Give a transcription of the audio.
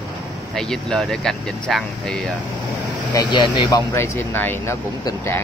Thay vít lơ để canh chỉnh xăng thì cây dê ni bông racing này nó cũng tình trạng.